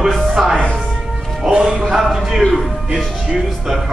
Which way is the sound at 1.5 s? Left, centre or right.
Right.